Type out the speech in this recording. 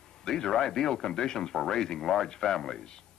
These are ideal conditions for raising large families.